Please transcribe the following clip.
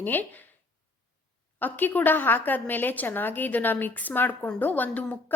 ಅಕ್ಕಿ ಕೂಡ ಹಾಕಾದ್ಮೇಲೆ ಚೆನ್ನಾಗಿ ಇದನ್ನ ಮಿಕ್ಸ್ ಮಾಡಿಕೊಂಡು ಒಂದು ಮುಕ್ಕಾಲು.